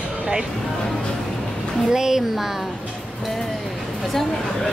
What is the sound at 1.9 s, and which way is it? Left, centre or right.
Speech, centre.